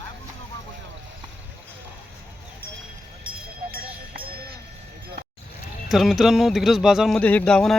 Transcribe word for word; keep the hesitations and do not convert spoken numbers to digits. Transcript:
तर मित्रांनो, दिग्रस बाजारमध्ये एक दावण आहे.